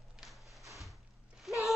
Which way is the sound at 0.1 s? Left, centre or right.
Centre.